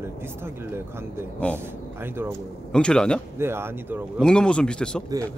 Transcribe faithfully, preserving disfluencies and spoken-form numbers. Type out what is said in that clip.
비슷하길래 갔는데 어. 아니더라고요. 영철이 아니야? 네, 아니더라고요. 먹는 모습 비슷했어? 네.